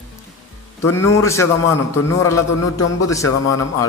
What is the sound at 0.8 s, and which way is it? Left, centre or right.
Speech, centre.